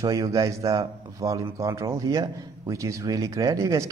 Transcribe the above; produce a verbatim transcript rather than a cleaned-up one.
Show you guys the volume control here, which is really great. You guys